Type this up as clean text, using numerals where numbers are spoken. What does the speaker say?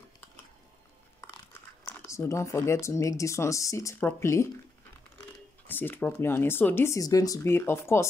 So don't forget to make this one sit properly. Sit properly on it. So this is going to be, of course,